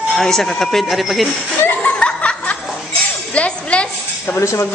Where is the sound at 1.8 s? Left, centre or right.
Left.